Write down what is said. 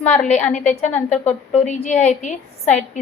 मारले आणि त्याच्यानंतर कटोरी जी आहे ती साईड पीस.